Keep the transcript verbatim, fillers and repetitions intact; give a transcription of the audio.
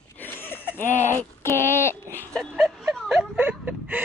でけ。